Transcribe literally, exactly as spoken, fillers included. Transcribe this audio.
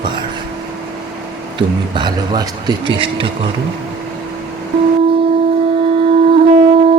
তুমি ভালোবাসতে চেষ্টা করো।